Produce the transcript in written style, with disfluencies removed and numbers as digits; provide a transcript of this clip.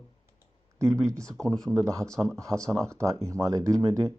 Dil bilgisi konusunda da Hasan Akdağ ihmal edilmedi.